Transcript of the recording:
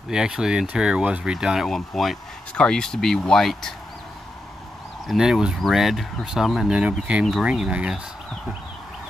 The interior was redone at one point. This car used to be white, and then it was red or something, and then it became green, I guess.